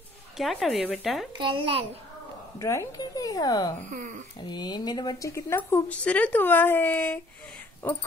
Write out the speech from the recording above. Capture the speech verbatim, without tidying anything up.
क्या कर रही हो बेटा? कलर। ड्राइंग कर रही हो? हाँ। अरे मेरे बच्चे कितना खूबसूरत हुआ है। वो।